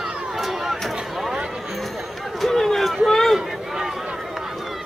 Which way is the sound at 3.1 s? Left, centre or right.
Centre.